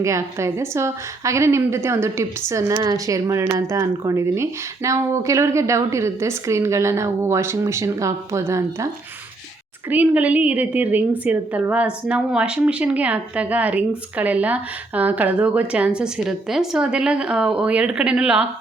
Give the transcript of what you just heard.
ಆಗ್ತಾಯಿದೆ. ಸೊ ಹಾಗೆಯೇ ನಿಮ್ಮ ಜೊತೆ ಒಂದು ಟಿಪ್ಸನ್ನು ಶೇರ್ ಮಾಡೋಣ ಅಂತ ಅಂದ್ಕೊಂಡಿದ್ದೀನಿ. ನಾವು ಕೆಲವರಿಗೆ ಡೌಟ್ ಇರುತ್ತೆ, ಸ್ಕ್ರೀನ್ಗಳನ್ನ ನಾವು ವಾಷಿಂಗ್ ಮಿಷಿನ್ಗೆ ಹಾಕ್ಬೋದಾ ಅಂತ. ಸ್ಕ್ರೀನ್ಗಳಲ್ಲಿ ಈ ರೀತಿ ರಿಂಗ್ಸ್ ಇರುತ್ತಲ್ವ, ನಾವು ವಾಷಿಂಗ್ ಮಿಷಿನ್ಗೆ ಹಾಕಿದಾಗ ಆ ರಿಂಗ್ಸ್ಗಳೆಲ್ಲ ಕಳೆದೋಗೋ ಚಾನ್ಸಸ್ ಇರುತ್ತೆ. ಸೊ ಅದೆಲ್ಲ ಎರಡು ಕಡೆಯೂ ಲಾಕ್.